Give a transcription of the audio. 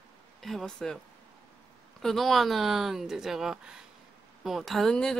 해봤어요. 그동안은 이제 제가 뭐 다른 일도